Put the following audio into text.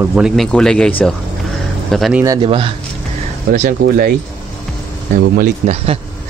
Bumalik na yung kulay guys, oh. So kanina, di ba? Wala siyang kulay. Ayan, bumalik na.